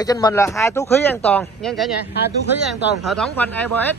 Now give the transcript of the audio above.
Trên mình là hai túi khí an toàn nha cả nhà, hai túi khí an toàn, hệ thống phanh ABS.